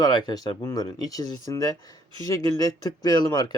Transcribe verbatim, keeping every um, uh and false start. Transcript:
Var arkadaşlar bunların içerisinde. Şu şekilde tıklayalım arkadaşlar.